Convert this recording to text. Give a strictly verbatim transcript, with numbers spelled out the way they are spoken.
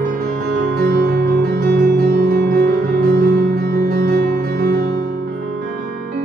(no speech)